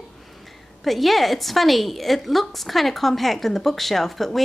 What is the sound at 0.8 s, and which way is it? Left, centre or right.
A woman's voice, centre.